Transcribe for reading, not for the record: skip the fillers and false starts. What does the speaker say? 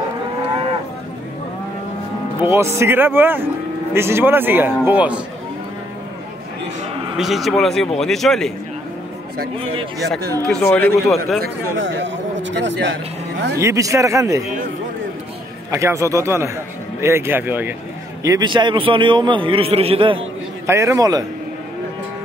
Bo'g'oz sigir bu. Nechinchi bolasiga? Bo'g'oz. 5-chi bolasiga bo'g'oz. Necha oylik? 8 oylik o'tyapti. Yeb ichishlari qanday? Akam sotyapti mana. Gap yo'q aka. Yeb ichish ayb nuqsoni yo'qmi? Yurish turishida. Qayerni moli?